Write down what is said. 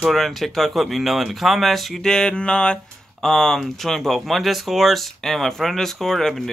Twitter and TikTok, let me know in the comments you did not. Join both my Discords and my friend Discord, Evan.